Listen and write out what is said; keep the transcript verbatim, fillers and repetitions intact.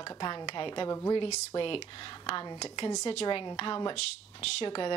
Like a pancake. They were really sweet, and considering how much sugar